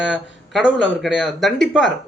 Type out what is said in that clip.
கடவுள் அவர் கிடையாது. தண்டிப்பார்.